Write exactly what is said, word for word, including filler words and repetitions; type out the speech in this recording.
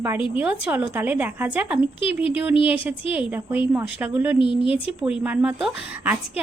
বাড়িয়ে দিও। চলো তাহলে দেখা যাক আমি কি ভিডিও নিয়ে এসেছি। এই দেখো, এই মশলাগুলো নিয়ে নিয়েছি পরিমাণ মতো। আজকে।